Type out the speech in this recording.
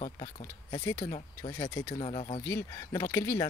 Par contre. C'est assez étonnant, tu vois, c'est assez étonnant. Alors en ville, n'importe quelle ville, hein.